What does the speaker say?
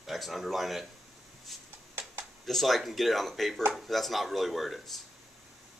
X and underline it, just so I can get it on the paper, because that's not really where it is.